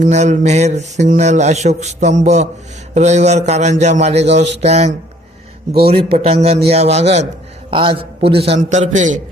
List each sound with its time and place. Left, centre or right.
0.0 s a man's voice: right